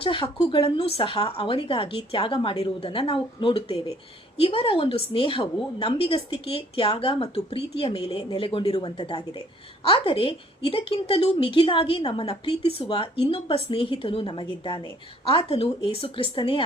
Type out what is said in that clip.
ಹಕ್ಕುಗಳನ್ನು ಸಹ ಅವನಿಗಾಗಿ ತ್ಯಾಗ ಮಾಡಿರುವುದನ್ನು ನಾವು ನೋಡುತ್ತೇವೆ. ಇವರ ಒಂದು ಸ್ನೇಹವು ನಂಬಿಗಸ್ತಿಕೆ, ತ್ಯಾಗ ಮತ್ತು ಪ್ರೀತಿಯ ಮೇಲೆ ನೆಲೆಗೊಂಡಿರುವಂತದ್ದಾಗಿದೆ. ಆದರೆ ಇದಕ್ಕಿಂತಲೂ ಮಿಗಿಲಾಗಿ ನಮ್ಮನ್ನು ಪ್ರೀತಿಸುವ ಇನ್ನೊಬ್ಬ ಸ್ನೇಹಿತನು ನಮಗಿದ್ದಾನೆ. ಆತನು ಏಸುಕ್ರಿಸ್ತನೇ.